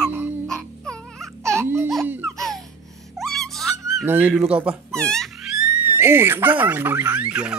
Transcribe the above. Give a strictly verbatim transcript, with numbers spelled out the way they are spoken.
Nanya dulu kau apa? Oh, jangan gigi dia.